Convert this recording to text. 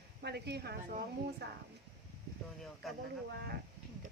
บ้านเลขที่52หมู่3 ตัวเดียวกัน ก็บ่ นะครับ รู้ว่า จะ